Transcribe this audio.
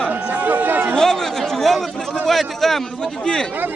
Чого ви прикриваєте камеру? Відійдіть.